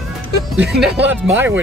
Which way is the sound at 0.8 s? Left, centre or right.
Centre.